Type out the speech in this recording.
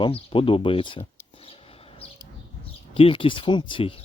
Вам подобається. Кількість функцій.